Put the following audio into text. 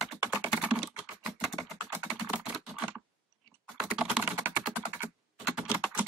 (no speech)